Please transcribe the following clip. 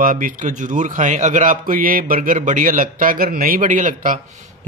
आप इसको ज़रूर खाएं। अगर आपको ये बर्गर बढ़िया लगता है, अगर नहीं बढ़िया लगता।